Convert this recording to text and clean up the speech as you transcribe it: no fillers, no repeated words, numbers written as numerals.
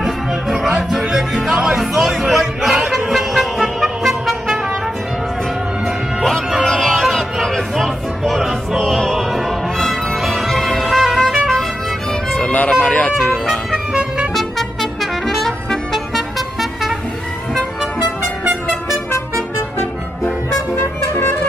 Rancho y le gritaba y soy buen gallo. Cuando la bala atravesó su corazón. It's a lot of mariachi around.